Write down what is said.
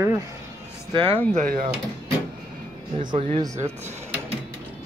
Stand, I may as well use it.